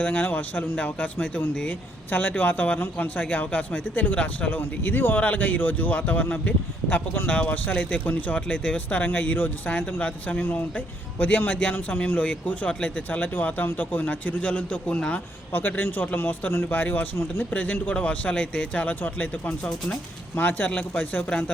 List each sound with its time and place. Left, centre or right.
0.0 s a man's voice: left
7.3 s a man's voice: left
15.5 s a man's voice: left
16.6 s a man's voice: left